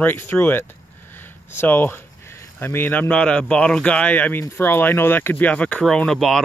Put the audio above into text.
Right through it. So, I mean, I'm not a bottle guy. I mean, for all I know, that could be off a Corona bottle.